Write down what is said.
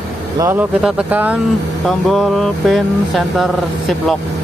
Lalu kita tekan tombol pin center shift lock.